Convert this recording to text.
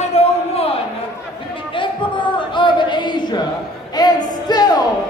901, the Emperor of Asia, and still